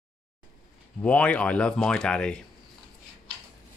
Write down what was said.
Why I Love My Daddy.